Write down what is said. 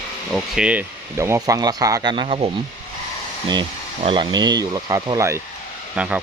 โอเค เดี๋ยวมาฟังราคากันนะครับผม นี่ว่าหลังนี้อยู่ราคาเท่าไหร่ นะครับ